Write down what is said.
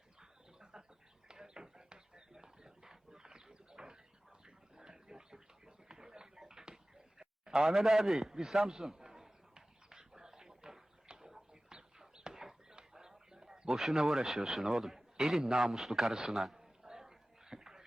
Ahmet abi, bir Samsun. Boşuna uğraşıyorsun oğlum. Elin namuslu karısına.